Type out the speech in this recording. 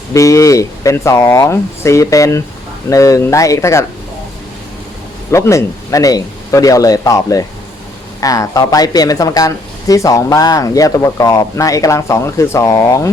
B เป็น 2 c เป็น 1 ได้ x เท่ากับลบ1นั่นเอง ตัวเดียวเลยตอบเลย ต่อไปเปลี่ยนเป็นสมการที่ 2 บ้าง แยกตัวประกอบหน้า x กำลัง2ก็คือ